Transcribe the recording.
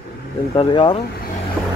Interior.